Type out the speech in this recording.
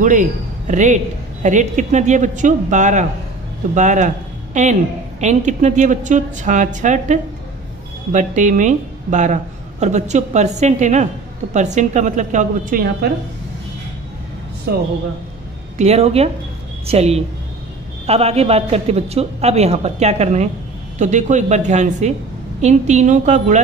गुणे rate, rate कितना दिया बच्चों 12, तो 12। एन कितना दिया बच्चों 66 बट्टे में 12। और बच्चों परसेंट है ना, तो परसेंट का मतलब क्या होगा बच्चों, यहाँ पर 100 होगा। क्लियर हो गया। चलिए अब आगे बात करते बच्चों, अब यहाँ पर क्या करना है, तो देखो एक बार ध्यान से, इन तीनों का गुणा।